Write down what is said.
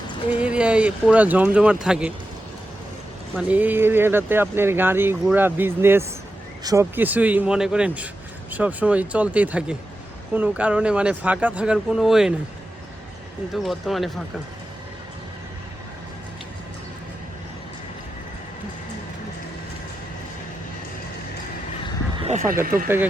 এই এরিয়ায় পুরো জমজমাট থাকে, মানে এই এরিয়াটাতে আপনার গাড়ি ঘোড়া বিজনেস সব কিছুই মনে করেন সব সময় চলতেই থাকে। কোনো কারণে মানে ফাঁকা থাকার কোনো ওয়ে নাই, কিন্তু বর্তমানে ফাঁকা। ফাঁকা টুকটাক।